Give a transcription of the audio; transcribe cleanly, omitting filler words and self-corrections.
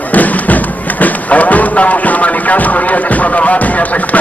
Φορούν τα μουσουλμανικά σχολεία της πρωτοβάθμιας εκπαίδευσης.